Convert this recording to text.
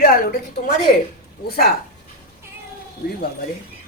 বিড়াল, ওটা কি তোমাদের পোষা? ওরে বাবারে।